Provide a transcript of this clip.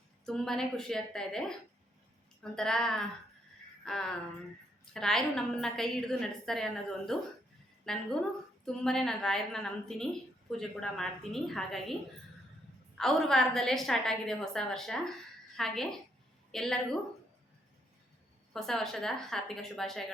ತುಂಬಾ ಖುಷಿ ಆಗ್ತಾ ಇದೆ. ಒಂಥರ ರಾಯರು ನಮ್ಮನ್ನು ಕೈ ಹಿಡಿದು ನಡೆಸ್ತಾರೆ ಅನ್ನೋದು ಒಂದು ನನಗೂ ತುಂಬಾ. ನಾನು ರಾಯರನ್ನ ನಂಬ್ತೀನಿ, ಪೂಜೆ ಕೂಡ ಮಾಡ್ತೀನಿ. ಹಾಗಾಗಿ ಅವ್ರ ವಾರದಲ್ಲೇ ಸ್ಟಾರ್ಟ್ ಆಗಿದೆ ಹೊಸ ವರ್ಷ. ಹಾಗೆ ಎಲ್ಲರಿಗೂ ಹೊಸ ವರ್ಷದ ಹಾರ್ದಿಕ ಶುಭಾಶಯಗಳು.